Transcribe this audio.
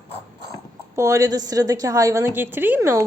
Bu arada sıradaki hayvanı getireyim mi?